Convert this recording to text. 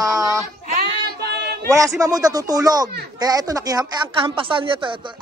Wala si Mahmood natutulog. Kaya ito, ang kahampasan niya ito.